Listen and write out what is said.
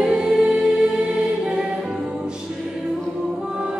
Duszy.